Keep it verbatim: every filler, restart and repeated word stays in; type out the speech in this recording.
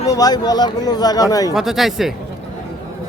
ভাই, বলার কোনো জায়গা নাই। কত চাইছে?